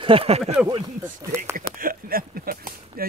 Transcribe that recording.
With a wooden stick. No.